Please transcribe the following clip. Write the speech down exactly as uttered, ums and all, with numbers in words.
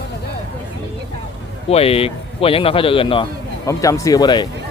กล้วยกล้วยหยังเนาะเขาจะเอื่นเนาะผมจำชื่อบ่ได้